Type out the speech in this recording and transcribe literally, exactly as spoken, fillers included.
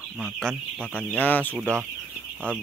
Makan, pakannya sudah habis.